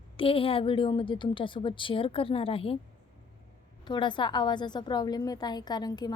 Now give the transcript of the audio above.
ते ह्या व्हिडिओमध्ये तुमच्यासोबत शेअर करणार आहे. थोडासा आवाजाचा प्रॉब्लेम येत आहे, कारण की.